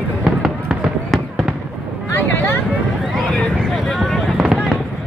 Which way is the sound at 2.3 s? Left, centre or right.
Left.